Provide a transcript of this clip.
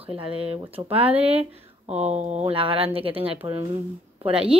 La de vuestro padre o la grande que tengáis por allí.